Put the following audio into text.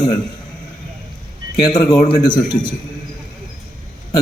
കേന്ദ്ര ഗവൺമെൻറ് സൃഷ്ടിച്ചു.